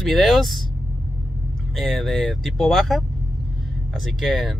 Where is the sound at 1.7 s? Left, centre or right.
Centre.